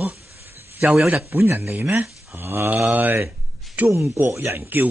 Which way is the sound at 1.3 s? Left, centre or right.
Right.